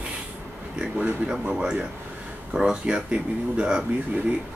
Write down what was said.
Ya, gue udah bilang bahwa ya Kroasia tim ini udah habis, jadi.